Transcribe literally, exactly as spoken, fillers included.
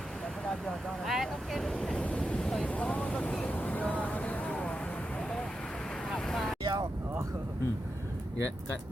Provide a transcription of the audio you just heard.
Ya,